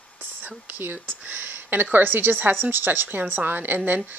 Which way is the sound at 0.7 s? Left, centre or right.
Right.